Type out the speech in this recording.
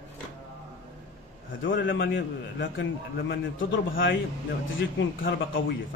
هدول لكن لما تضرب هاي تجي تكون الكهرباء قوية.